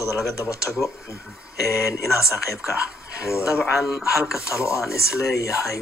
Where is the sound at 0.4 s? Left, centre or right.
Left.